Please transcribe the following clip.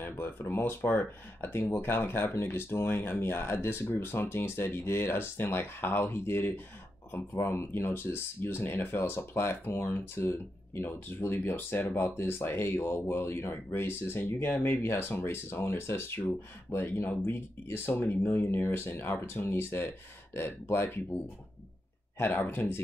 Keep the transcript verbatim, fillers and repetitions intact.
But for the most part, I think what Colin Kaepernick is doing, I mean, I, I disagree with some things that he did. I just didn't like how he did it, um, from, you know, just using the N F L as a platform to, you know, just really be upset about this. Like, hey, oh, well, you know, you're racist. And you can maybe have some racist owners, that's true. But, you know, we it's so many millionaires and opportunities that, that black people had the opportunity to